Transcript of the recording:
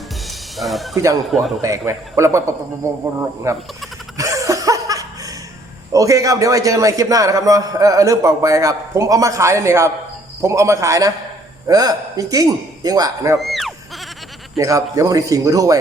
คือยังขัวตกแตกไหมปะปะปะปะปะปะปะครับ โอเคครับ เดี๋ยวไว้เจอกันใหม่คลิปหน้านะครับเนาะเออเริ่มเป่าไปครับ ผมเอามาขายนั่นนี่ครับ ผมเอามาขายนะ เออจริงๆจริงว่ะนะครับ นี่ครับ เดี๋ยวผมจะทิ้งเบอร์โทรไว้